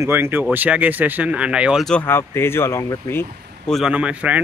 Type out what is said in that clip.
Going to Oshiage station, and I also have Teju along with me, who's one of my friend.